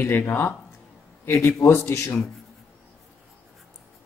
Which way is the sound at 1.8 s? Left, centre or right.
Left.